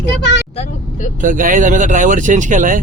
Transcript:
तर गाईज, आम्ही आता ड्रायव्हर चेंज केलाय.